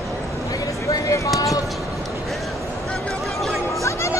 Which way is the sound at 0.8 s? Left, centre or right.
Left.